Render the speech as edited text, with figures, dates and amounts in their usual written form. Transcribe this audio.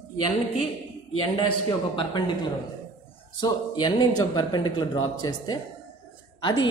ఎన్కి ఎన్ డాష్కి ఒక పర్పెండిక్యులర్ ఉంది. సో ఎన్ నుంచి ఒక పర్పెండిక్యులర్ డ్రాప్ చేస్తే అది.